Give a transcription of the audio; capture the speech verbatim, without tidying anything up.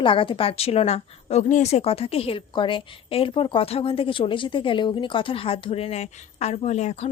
লাগাতে পারছিল না। অগ্নি এসে কথাকে হেল্প করে। এরপর কথা ওখান থেকে চলে যেতে গেলে অগ্নি কথার হাত ধরে নেয় আর বলে, এখন।